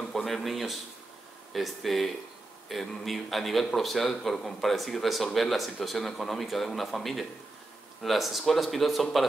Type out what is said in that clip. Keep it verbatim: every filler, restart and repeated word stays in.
Poner niños este, en, a nivel profesional como para decir resolver la situación económica de una familia. Las escuelas pilotos son para